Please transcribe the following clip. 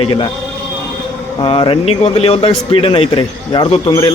ಆಗಿಲ್ಲ. ರನ್ನಿಂಗ್ ಒಂದು ಲೆವೆಲ್ದಾಗ ಸ್ಪೀಡನ್ನ ಐತ್ರಿ, ಯಾರ್ದು ತೊಂದರೆ ಇಲ್ಲ.